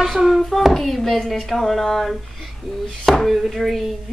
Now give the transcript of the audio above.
Some funky business going on. Scroogery.